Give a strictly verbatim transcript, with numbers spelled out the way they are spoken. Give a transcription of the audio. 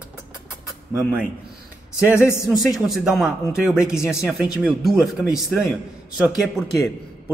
Mamãe. Você às vezes não sente quando você dá uma, um trail brakezinho assim, a frente meio dura, fica meio estranho. Isso aqui é porque?